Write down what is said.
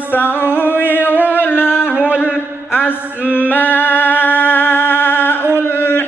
له الأسماء.